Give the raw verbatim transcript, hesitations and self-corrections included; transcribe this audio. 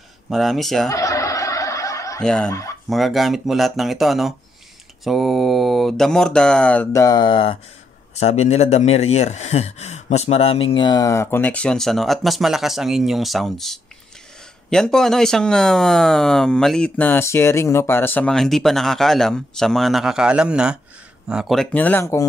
Marami siya. Yan. Magagamit mo lahat ng ito, ano. So, the more the, the sabi nila, the merrier. Mas maraming uh, connections, ano, at mas malakas ang inyong sounds. Yan po, ano, isang uh, maliit na sharing, no, para sa mga hindi pa nakakaalam. Sa mga nakakaalam na, uh, correct nyo na lang kung